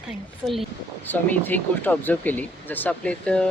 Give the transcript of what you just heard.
Thankfully. So आम्ही इथे एक गोष्ट ऑब्झर्व केली, जसं आपल्या इथं.